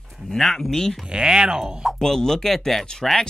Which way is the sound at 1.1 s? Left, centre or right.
Right.